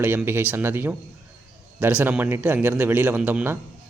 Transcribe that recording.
அம்பிகை சன்னதியும் தரிசனம் பண்ணிவிட்டு அங்கேருந்து வெளியில் வந்தோம்னா.